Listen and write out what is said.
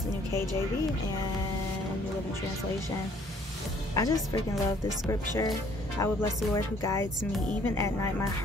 New KJV and New Living Translation. I just freaking love this scripture. I will bless the Lord who guides me. Even at night my